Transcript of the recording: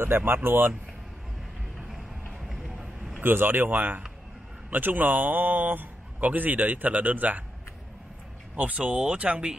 Rất đẹp mắt luôn. Cửa gió điều hòa. Nói chung nó có cái gì đấy thật là đơn giản. Hộp số trang bị.